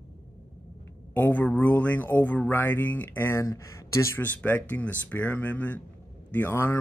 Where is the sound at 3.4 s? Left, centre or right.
Left.